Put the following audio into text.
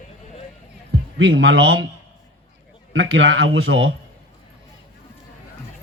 วิ่งมาล้อม นักกีฬาอาวุโส